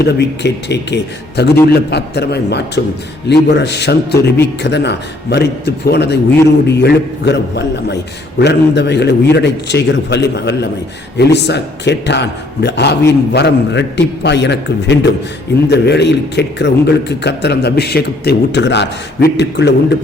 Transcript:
டேக்கே தகுதியுள்ள பாத்திரமாய் மாற்றும். லீபர சந்து ரிபி கதனா மரித்து போனதை உயிரோடு எழுப்புகிற வல்லமை, உலர்ந்தவைகளை உயிரடை செய்கிற வல்லமை. எலிசா கேட்டான், உம்முடைய ஆவியின் வரம் இரட்டிப்பாய் எனக்கு வேண்டும். இந்த வேளையில் கேட்கிற உங்களுக்கு கர்த்தர் அந்த அபிஷேகத்தை ஊற்றுகிறார். வீட்டுக்குள்ள உண்டு.